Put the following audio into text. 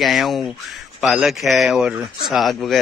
आया हूँ, पालक है और साग वगैरह।